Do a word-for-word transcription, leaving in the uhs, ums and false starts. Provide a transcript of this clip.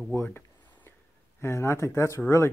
Wood. And I think that's a really